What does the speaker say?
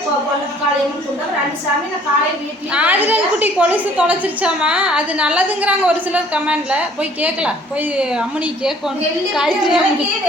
கொல்லத்து காளியம்மன் கும்பிட்டாங்க. ரெண்டு சாமி நான் காலையில் வீட்லயே. ஆதிரன் குட்டி கொலுசு தொலைச்சிருச்சாமா, அது நல்லதுங்கிறாங்க ஒரு சிலர் கமெண்ட்ல. போய் கேட்கலாம், போய் அம்மனி கேட்கணும். காயத்ரி அம்மனி.